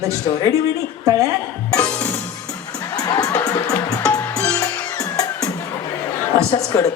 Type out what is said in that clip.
लक्ष ठेवा. रेडी वहिनी, तळ्यात अशाच कडक.